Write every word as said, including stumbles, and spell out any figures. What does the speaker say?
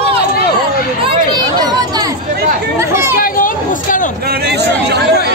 What's going on? What's going on? No, no, no.